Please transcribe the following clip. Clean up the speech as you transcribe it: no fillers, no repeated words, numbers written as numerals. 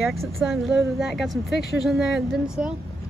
Exit sign, but other than that, got some fixtures in there that didn't sell.